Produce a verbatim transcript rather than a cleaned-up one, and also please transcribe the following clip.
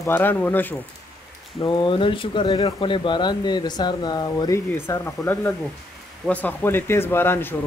باران ونه شو. نو نن شکر دی ډېر ښکلی باران دی، د سهار نه ورېږي، سهار نه خو لږ لږ و، اوس خو ښکلی تیز باران شروع.